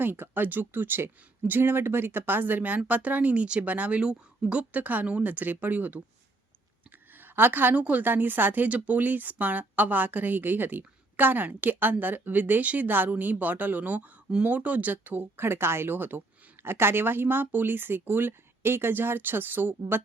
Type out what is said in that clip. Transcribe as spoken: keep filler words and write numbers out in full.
કંઈક અજુગતું છે. ઝીણવટભરી તપાસ દરમિયાન પતરાની નીચે બનાવેલું ગુપ્ત ખાનું નજરે પડ્યું હતું. આ ખાનું ખોલતાની સાથે જ પોલીસ પણ અવાક રહી ગઈ હતી, કારણ કે અંદર વિદેશી દારૂની બોટલોનો મોટો જથ્થો ખડકાયેલો હતો. આ કાર્યવાહીમાં પોલીસે કુલ એક હજાર છસો.